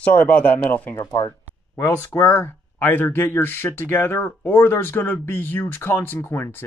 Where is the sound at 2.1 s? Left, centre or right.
Left.